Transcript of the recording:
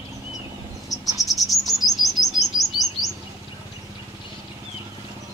(no speech)